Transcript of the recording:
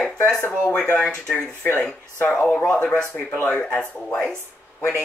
First of all, we're going to do the filling. So I will write the recipe below as always. We need